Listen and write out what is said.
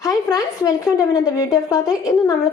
Hi friends, welcome to the Beauty of Cloth. ഇന്ന് നമ്മൾ